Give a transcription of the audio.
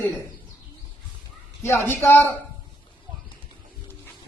आहे. ते अधिकार.